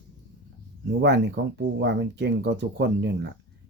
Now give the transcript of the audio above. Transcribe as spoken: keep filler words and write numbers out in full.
หมู่บ้านนี่ของปู่ว่ามันเก่งก็ทุกคนอยู่นั่นล่ะ